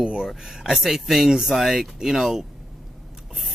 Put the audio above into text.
Or I say things like, you know,